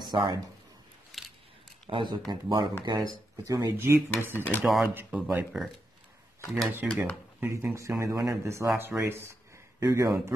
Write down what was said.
Side. I was looking at the bottom, guys. It's gonna be a Jeep versus a Dodge Viper. So guys, here we go. Who do you think is gonna be the winner of this last race? Here we go in 3.